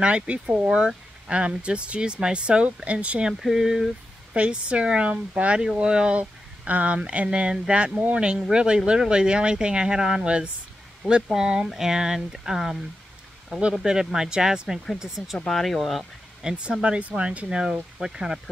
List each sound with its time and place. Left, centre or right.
0.0 s speech: right
3.3 s speech: centre
4.4 s speech: right
13.5 s speech: right
15.3 s speech: centre
16.4 s speech: right